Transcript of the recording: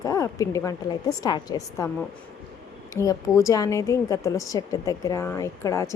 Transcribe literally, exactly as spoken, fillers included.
పిండి వంటలు అయితే స్టార్ట్ చేస్తాము. ఇక పూజ అనేది ఇంకా తులసి చెట్టు దగ్గర ఇక్కడ.